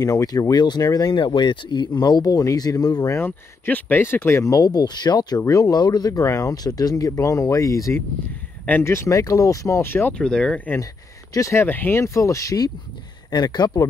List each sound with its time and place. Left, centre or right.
0.0 s speech: left
1.1 s speech: left
3.1 s speech: left
5.4 s speech: left
8.8 s speech: left
9.8 s speech: left
10.1 s speech: centre
11.3 s speech: left
11.6 s speech: left
13.3 s speech: left